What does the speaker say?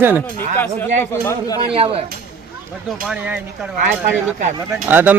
છે ને? પાણી આવે. બધું પાણી અહીં નીકળવા. આ પાણી નિકાલ. આ તમે.